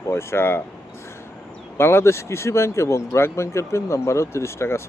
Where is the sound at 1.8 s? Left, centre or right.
Left.